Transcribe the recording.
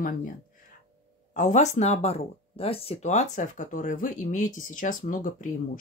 Момент. А у вас наоборот, да, ситуация, в которой вы имеете сейчас много преимуществ.